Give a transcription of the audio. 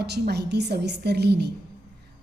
माहिती सविस्तर लिहिणे.